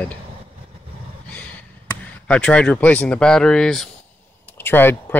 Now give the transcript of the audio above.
I tried replacing the batteries, tried